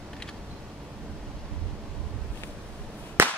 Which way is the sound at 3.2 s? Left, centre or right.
Right.